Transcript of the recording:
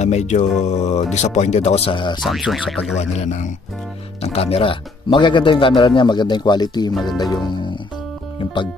Medyo disappointed ako sa Samsung sa paggawa nila ng camera. Magaganda yung camera niya, maganda yung quality, maganda yung pag